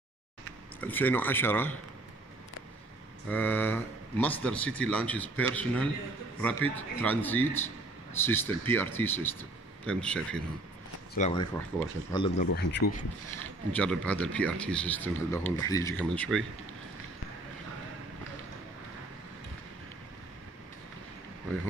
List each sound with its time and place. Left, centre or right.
0.7 s speech: centre
3.3 s speech: centre
11.1 s speech: centre
12.4 s speech: left
13.7 s speech: centre